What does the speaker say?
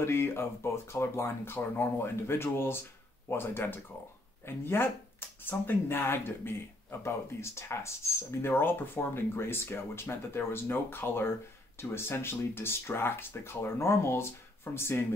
Of both colorblind and color normal individuals was identical. And yet, something nagged at me about these tests. I mean, they were all performed in grayscale, which meant that there was no color to essentially distract the color normals from seeing the